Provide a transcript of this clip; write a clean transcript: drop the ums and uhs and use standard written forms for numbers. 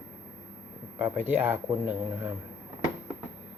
ปรับไปที่ R คูณ1นะครับ